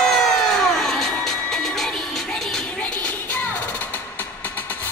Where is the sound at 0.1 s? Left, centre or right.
Centre.